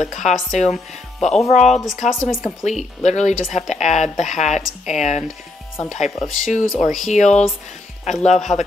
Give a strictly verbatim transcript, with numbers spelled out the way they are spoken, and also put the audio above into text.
The costume. But overall, this costume is complete. Literally just have to add the hat and some type of shoes or heels. I love how the